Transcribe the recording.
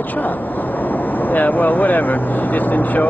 Truck. Yeah, well, whatever. She just didn't show.